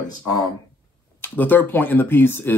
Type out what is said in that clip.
The third point in the piece